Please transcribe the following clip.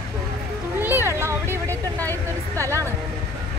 തുള്ളി വെള്ളം അവിടെ ഇവിടെയൊക്കെ ഉണ്ടായിരുന്ന ഒരു സ്ഥലമാണ്.